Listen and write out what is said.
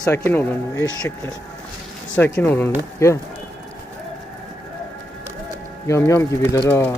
Sakin olun eşekler. Sakin olun lan. Gel. Yam yam gibiler ha.